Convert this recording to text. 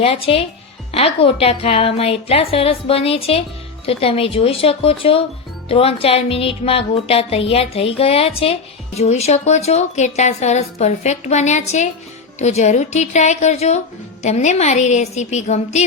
છે. આ ગોટા ખાવામાં એટલા સરસ બને છે. તો તમે જોઈ શકો છો, 3-4 મિનિટમાં ગોટા તૈયાર થઈ ગયા છે. જોઈ શકો છો કેટલા સરસ પરફેક્ટ બન્યા છે. તો જરૂરથી ટ્રાય કરજો. તમને મારી રેસીપી ગમતી